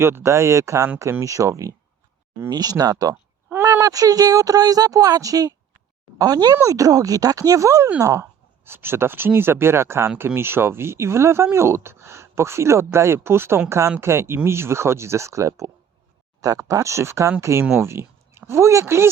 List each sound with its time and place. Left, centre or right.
0.0 s speech: right
2.5 s speech: right
3.5 s speech: right